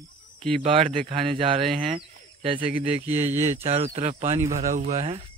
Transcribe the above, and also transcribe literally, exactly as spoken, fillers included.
की बाढ़ दिखाने जा रहे हैं। जैसे कि देखिए ये चारों तरफ पानी भरा हुआ है।